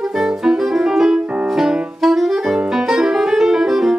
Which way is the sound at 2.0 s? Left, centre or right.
Centre.